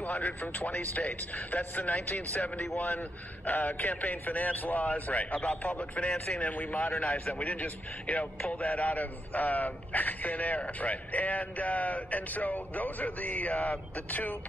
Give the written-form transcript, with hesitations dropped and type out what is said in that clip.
200 from 20 states. That's the 1971 campaign finance laws about public financing, and we modernized them. We didn't just pull that out of thin air. Right. And so those are the two.